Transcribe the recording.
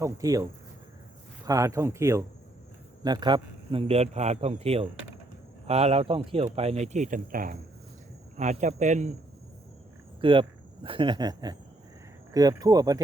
ท่องเที่ยว พาท่องเที่ยว นะครับ1 เดือนพาท่องเที่ยว พาเราท่องเที่ยวไปในที่ต่างๆ อาจจะเป็น เกือบ ทั่วประเทศ